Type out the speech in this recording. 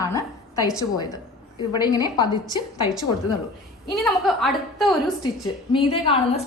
ആണ് തയ്ച്ചു പോയത്. ഇവിടെ ഇങ്ങനെ പതിച്ച് തയ്ച്ചു കൊടുത്തതുള്ളൂ. ഇനി നമുക്ക് അടുത്ത ഒരു സ്റ്റിച്ച്, മീതെ കാണുന്ന.